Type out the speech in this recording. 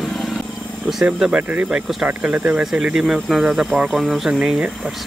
To save the battery bike को start कर लेते हैं। वैसे एलईडी में उतना ज़्यादा पावर कंजम्पशन नहीं है, बट।